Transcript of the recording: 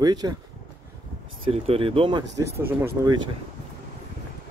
Выйти с территории дома. Здесь тоже можно выйти.